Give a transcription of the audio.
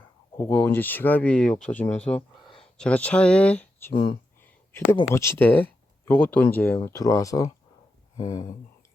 그거 이제 지갑이 없어지면서 제가 차에 지금 휴대폰 거치대 요것도 이제 들어와서.